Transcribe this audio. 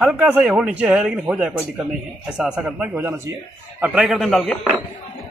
हल्का सा ये होल नीचे है, लेकिन हो जाए कोई दिक्कत नहीं है, ऐसा आशा करता हूँ कि हो जाना चाहिए। अब ट्राई करते हैं डाल के।